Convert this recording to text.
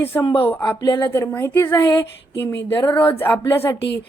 संभव. आपल्याला तर माहितीच आहे की मी दररोज आपल्यासाठी.